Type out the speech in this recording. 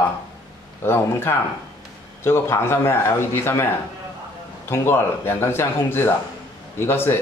让我们看这个盘上面 LED 上面，通过两根线控制的，一个是。